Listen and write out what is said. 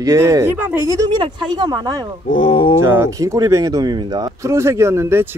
이게 일반 뱅에돔이랑 차이가 많아요. 오. 자, 긴꼬리 뱅에돔입니다. 푸른색이었는데